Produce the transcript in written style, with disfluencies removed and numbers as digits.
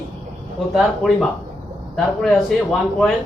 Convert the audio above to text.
ও তার পরিমাপ। তারপরে আছে 1.